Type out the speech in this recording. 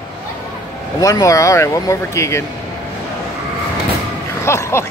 One more. All right, one more for Keegan. Oh,